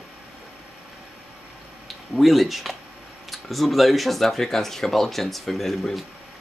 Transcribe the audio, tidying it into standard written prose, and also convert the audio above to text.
Village. Зуб даю, сейчас за африканских ополченцев играть будем.